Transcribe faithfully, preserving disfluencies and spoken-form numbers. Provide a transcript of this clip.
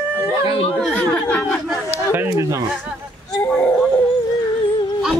कहाँनिर?